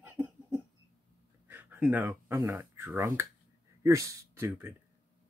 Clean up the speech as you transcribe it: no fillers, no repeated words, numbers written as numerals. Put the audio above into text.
No, I'm not drunk. You're stupid.